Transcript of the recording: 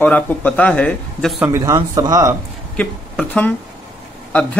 और आपको पता है जब संविधान सभा के प्रथम अध्यक्ष।